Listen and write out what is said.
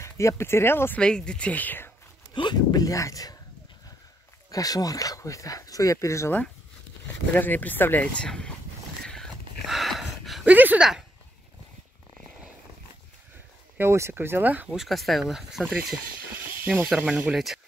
Я потеряла своих детей. Ой, блядь. Кошмар какой-то. Что я пережила? Вы даже не представляете. Иди сюда! Я Осика взяла, Оську оставила. Посмотрите, не может нормально гулять.